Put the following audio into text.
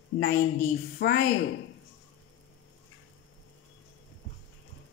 95.